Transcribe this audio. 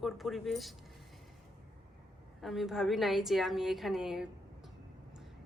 পরিবেশ। আমি ভাবি নাই যে আমি এখানে।